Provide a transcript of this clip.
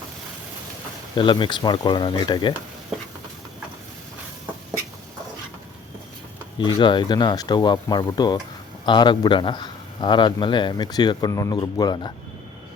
ಎಲ್ಲ ಮಿಕ್ಸ್ ಮಾಡ್ಕೊಳ್ಳೋಣ ನೀಟಾಗಿ. ಈಗ ಇದನ್ನು ಸ್ಟವ್ ಆಫ್ ಮಾಡಿಬಿಟ್ಟು ಆರಕ್ಕೆ ಬಿಡೋಣ. ಆರಾದಮೇಲೆ ಮಿಕ್ಸಿಗೆ ಹಾಕ್ಕೊಂಡು ನುಣ್ಣಗೆ ರುಬ್ಕೊಳ್ಳೋಣ.